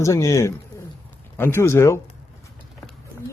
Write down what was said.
선생님, 안 추우세요?